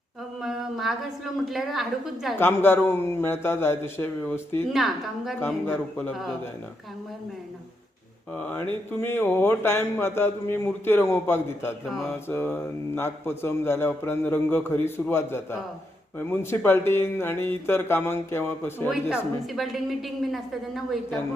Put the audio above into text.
म्हाग आसलो म्हटल्यार हाडूंकूच जाय. कामगार मेळता जाय तशे वेवस्थीत? ना, कामगार कामगार मेळना. उपलब्ध जायना. कामगार मेळना. आनी तुमी हो टायम आतां तुमी मुर्ती रंगोवपाक दितात, समज नागपंचम जाल्या उपरांत रंग खरी सुरवात जाता. मुन्सिपाल्टीन आनी इतर कामांक केव्हा कशें वयता. एडजस्टमेंट? मुन्सिपाल्टीन मिटींग बीन आसता तेन्ना वयता. तेन्ना.